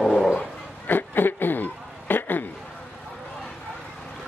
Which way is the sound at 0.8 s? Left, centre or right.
Left.